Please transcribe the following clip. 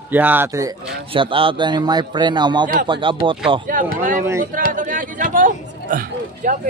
Ya, shout out ni my friend, oh, mao po pag-abot to. Kung ano may.